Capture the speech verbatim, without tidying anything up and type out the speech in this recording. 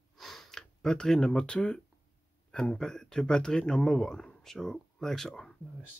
Battery number two and to battery number one. So like so.